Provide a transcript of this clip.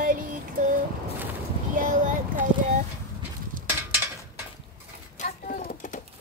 Achtung.